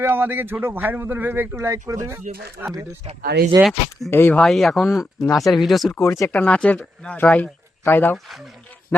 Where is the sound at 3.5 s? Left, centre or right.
Right.